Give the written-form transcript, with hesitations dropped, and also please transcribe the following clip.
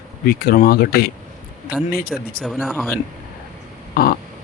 വിക്രമാകട്ടെ തന്നെ ചതിച്ചവനാ അവൻ. ആ.